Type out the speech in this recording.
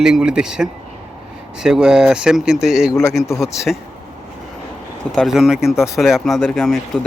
বিল্ডিংগুলি দেখছেন সেম কিন্তু এইগুলা কিন্তু হচ্ছে। তো তার জন্য কিন্তু আসলে আপনাদেরকে আমি একটু।